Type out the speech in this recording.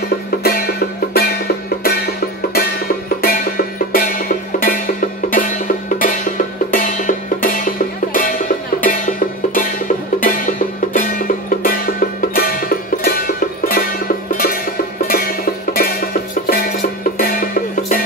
(no speech)